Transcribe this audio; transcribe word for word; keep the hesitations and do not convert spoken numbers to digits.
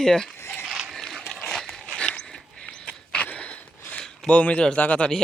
બહુ મિત્રો તાકાત વાળી.